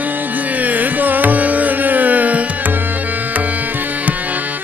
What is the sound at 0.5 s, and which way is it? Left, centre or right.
Tabla, right.